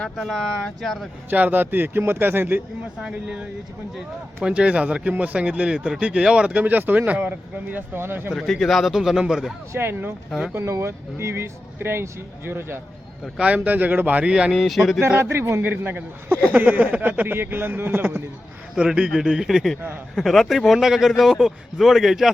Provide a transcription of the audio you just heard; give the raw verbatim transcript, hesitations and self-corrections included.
दाताला चार जाती. चार दाती. किंमत काय सांगितली? किंमत सांगितलेली याची पंचेचाळीस. पंचेचाळीस हजार किंमत सांगितलेली आहे. तर ठीक आहे, यावरात कमी जास्त होईल ना? व्यवहारात कमी जास्त होणार. तर ठीक आहे दादा, तुमचा नंबर द्या. शहाण्णव हा. एकोणनव्वद तेवीस त्र्याऐंशी झिरो चार. तर कायम त्यांच्याकडे भारी आणि शर्यतीचं फक्त रात्री फोन करीत नका तुम्ही. रात्री एक ला दोन ला फोन येईल. तर ठीक आहे, ठीक आहे, ठीक आहे. रात्री फोन नका करीत जाऊ, जोड घ्यायची.